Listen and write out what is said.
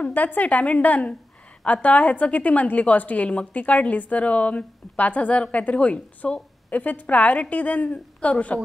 That's it, I mean, done. आता ह्याचं किती मंथली कॉस्ट येईल? मग ती काढलीस तर 5,000 काहीतरी होईल. So if it's priority, then करू शकतो.